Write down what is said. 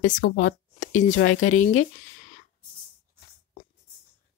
इसको बहुत इंजॉय करेंगे।